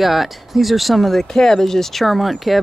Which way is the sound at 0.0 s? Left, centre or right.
Centre.